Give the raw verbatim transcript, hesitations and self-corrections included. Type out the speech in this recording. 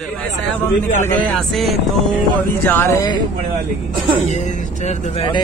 ऐसा है, अब हम निकल गए यहाँ से, तो अभी जा रहे हैं। ये मिस्टर बैठे।